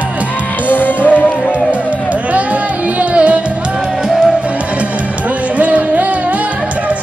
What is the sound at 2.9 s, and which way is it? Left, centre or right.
Music, right.